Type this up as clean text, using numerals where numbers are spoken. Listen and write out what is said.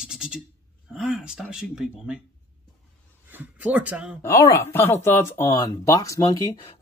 All right, stop shooting people, man. Floor time. All right, final thoughts on Box Monkey.